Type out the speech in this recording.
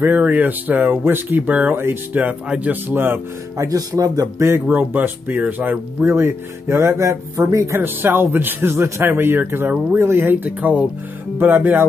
Various whiskey barrel aged stuff. I just love the big, robust beers. I really, you know, that for me kind of salvages the time of year because I really hate the cold. But I mean, I